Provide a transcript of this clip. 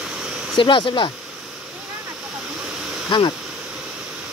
Sebelah, sebelah. Hangat.